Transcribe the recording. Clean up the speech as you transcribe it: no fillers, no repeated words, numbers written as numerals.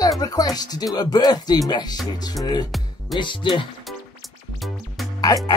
A request to do a birthday message for Mr.